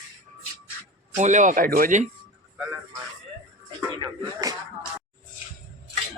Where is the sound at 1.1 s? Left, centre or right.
Right.